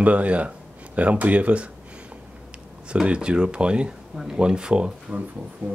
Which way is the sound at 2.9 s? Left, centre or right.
Right.